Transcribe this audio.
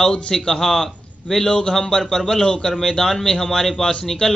दाऊद से कहा, वे लोग हम पर प्रबल होकर मैदान में हमारे पास निकल।